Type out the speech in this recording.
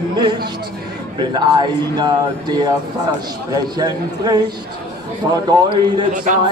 Nicht, bin einer, der Versprechen bricht, vergeudet Zeit.